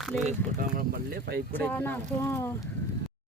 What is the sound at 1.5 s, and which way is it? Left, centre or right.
Speech, centre.